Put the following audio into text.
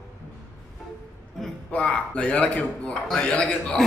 La yara que. La yara que.